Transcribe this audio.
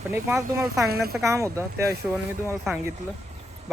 पण एक माझं तुम्हाला सांगण्याचं काम होतं, त्या हिशोबाने मी तुम्हाला सांगितलं.